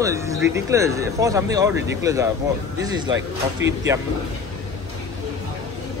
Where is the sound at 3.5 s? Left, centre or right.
Right.